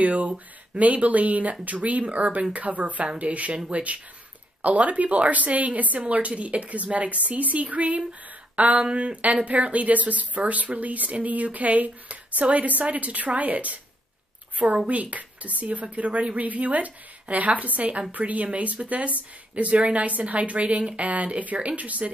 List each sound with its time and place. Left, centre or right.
0.0 s speech: right
14.9 s speech: right